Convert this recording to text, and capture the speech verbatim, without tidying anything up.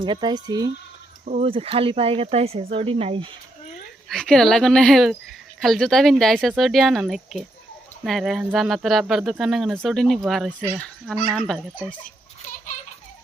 গেতাইছি, ও যে খালি পায়ে গেতাইছে, চড়ি নাই কেরা লাগনে, খালি জুতা পিন্ধে আইসে, চড়ি আনা নাকি নাই রে। জান্নাতের আব্বার দোকানে চড়ি নিব আর হইছে আন্না আনবার গেতাইছি।